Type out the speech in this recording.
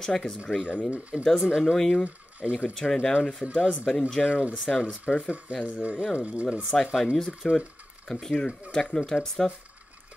Track is great. I mean, it doesn't annoy you, and you could turn it down if it does, but in general, the sound is perfect. It has a little sci-fi music to it, computer techno type stuff.